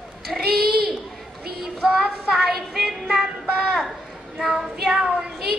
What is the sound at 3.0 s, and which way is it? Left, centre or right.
Music, centre.